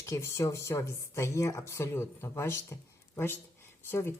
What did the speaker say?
Все відстає абсолютно. Бачите? Бачите? Все.